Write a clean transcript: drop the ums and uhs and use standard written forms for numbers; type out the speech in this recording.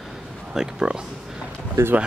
Like, bro, this is what